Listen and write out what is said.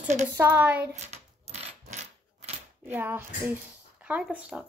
To the side. Yeah, these kind of stuck.